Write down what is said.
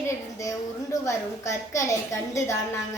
இருந்து உருண்டு வரும் கற்களை கண்டுதான் நாங்கள்.